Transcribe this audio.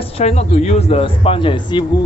Let's try not to use the sponge and see who